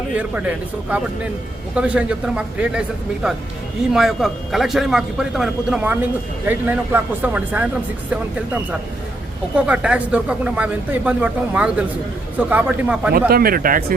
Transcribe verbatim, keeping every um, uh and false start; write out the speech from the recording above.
ఏర్పడ్డాయండి. So కాబట్టి నేను ఒక విషయం చెప్తున్నా, మాకు ట్రేడ్ లైసెన్స్ మిగతా ఈ మా యొక్క కలెక్షన్ మాకు విపరీతమైన. పొద్దున morning eight nine ఓ clock వస్తామండి, సాయంత్రం సిక్స్ సెవెన్కి వెళ్తాం సార్. ఒక్కొక్క ట్యాక్స్ దొరకకుండా మేము ఎంత ఇబ్బంది పడతామో మాకు తెలుసు. సో కాబట్టి మా పని మొత్తం మీరు ట్యాక్సీ.